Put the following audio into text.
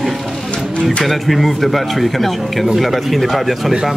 You cannot remove the battery. You cannot, No. Ok, donc la batterie n'est pas, bien sûr, n'est pas.